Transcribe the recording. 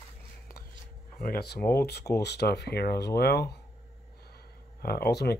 We got some old school stuff here as well. Ultimate